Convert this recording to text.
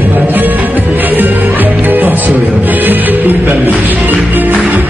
Hadd szóljon, itt belül is.